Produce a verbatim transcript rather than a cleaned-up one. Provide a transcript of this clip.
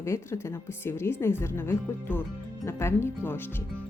Витрати на посів різних зернових культур на певній площі.